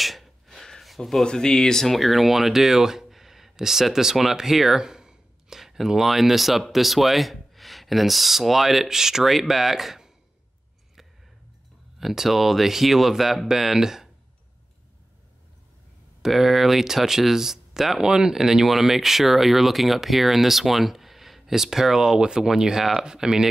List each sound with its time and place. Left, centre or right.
0.0 s a sound: centre
1.2 s speech: centre
4.8 s a sound: centre
5.6 s speech: centre
12.0 s speech: centre
16.3 s speech: centre